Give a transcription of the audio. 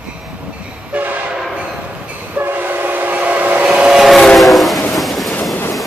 (no speech)